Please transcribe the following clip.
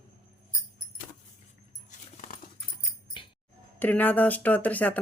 త్రినాథ అష్టోత్తర.